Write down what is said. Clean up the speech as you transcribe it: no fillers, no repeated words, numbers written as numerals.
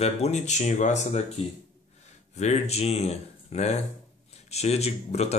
Bonitinha igual essa daqui, verdinha, né? Cheia de brotação.